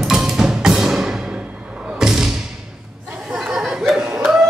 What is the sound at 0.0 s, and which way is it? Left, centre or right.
Music, centre.